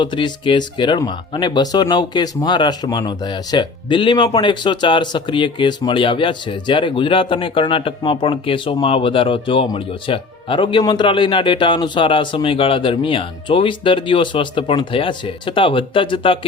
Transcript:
30 case કેરળમાં અને 209 case મહારાષ્ટ્રમાં નોંધાયા છે. દિલ્હીમાં પણ 104 સક્રિય કેસ મળી આવ્યા છે, જ્યારે ગુજરાત અને કર્ણાટકમાં પણ કેસોમાં વધારો જોવા મળ્યો છે. આરોગ્ય મંત્રાલયના ડેટા અનુસાર આ સમયગાળા દરમિયાન 24 દર્દીઓ સ્વસ્થ પણ થયા છે. છતાં વધતા જતા